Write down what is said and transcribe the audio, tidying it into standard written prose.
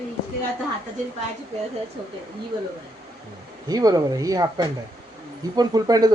ते आता हाताचे आणि पायाचे पेर जरा छोटे आहेत. ही बरोबर आहे. ही बरोबर आहे, ही हाफ पॅन्ट आहे, ही पण फुल पॅन्टच.